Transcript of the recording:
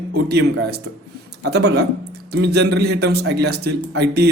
OTM काय असतं? आता बघा, तुम्ही जनरली हे टर्म्स ऐकले असतील, IT.